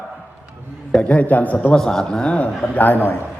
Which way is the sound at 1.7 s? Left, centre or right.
Centre.